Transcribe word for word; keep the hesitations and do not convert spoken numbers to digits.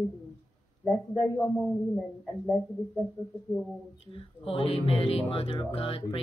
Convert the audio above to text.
Thee. Blessed are you among women, and blessed is the fruit of your womb, Jesus. Holy Mary, Mother of God, pray.